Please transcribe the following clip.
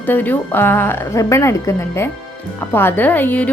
ഒരു റിബൺ എടുക്കുന്നുണ്ട്. അപ്പോൾ അത് ഈ ഒരു